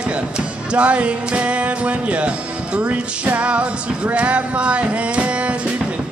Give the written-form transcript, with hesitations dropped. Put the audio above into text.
A dying man when you reach out to grab my hand. You can.